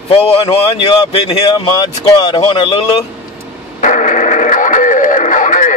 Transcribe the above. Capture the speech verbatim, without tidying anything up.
four one one, you up in here, Mod Squad, Honolulu?